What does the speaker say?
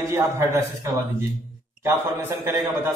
दीजिए, आप हाइड्रोलाइसिस करवा दीजिए, क्या फॉर्मेशन करेगा बता।